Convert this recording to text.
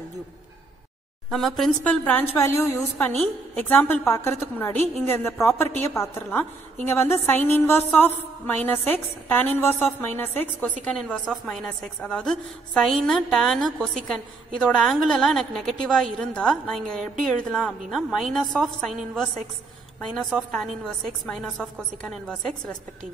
Value. நம்ம principal branch value use பண்ணி example பார்க்கறதுக்கு முன்னாடி இங்க இந்த ப்ராப்பர்ட்டியை பார்த்துடலாம். இங்க வந்து sin inverse of minus x, tan inverse of minus x, cosecant inverse of minus x, அதாவது sin, tan, cosecant இதோட ஆங்கிள் எல்லாம் எனக்கு நெகட்டிவா இருந்தா நான் இங்க எப்படி எழுதலாம் அப்படின்னா minus of sin inverse x, minus of tan inverse x, minus of cosecant inverse x respectively.